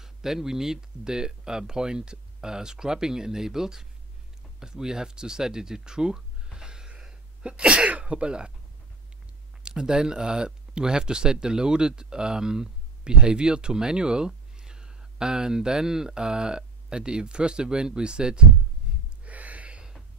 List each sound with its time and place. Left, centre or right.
0.0 s speech: centre
9.6 s speech: centre
18.9 s gasp: centre
19.2 s a sound: right